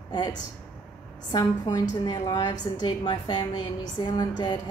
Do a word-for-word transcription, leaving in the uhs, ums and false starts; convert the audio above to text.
at some point in their lives. Indeed, my family in New Zealand, Dad